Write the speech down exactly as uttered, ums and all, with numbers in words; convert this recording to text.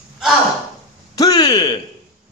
둘.